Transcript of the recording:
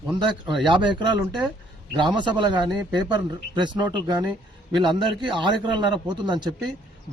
150 ఎకరాలు ఉంటే గ్రామ సభలు కానీ paper press note కానీ వీళ్ళందరికీ 6 ఎకరాలన్నర పోతుందని చెప్పి.